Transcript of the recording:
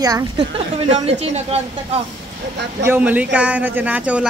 យ៉ាងវានាំនេះជីនៅក្រោយទឹកអស់យកមលីការចនាចូល។